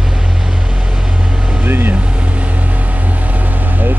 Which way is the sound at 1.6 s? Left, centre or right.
Right.